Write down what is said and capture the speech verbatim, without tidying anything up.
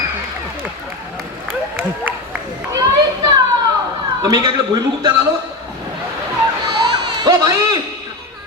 मग मी काय इकडे भुईमुग उपटायला आलो? O by.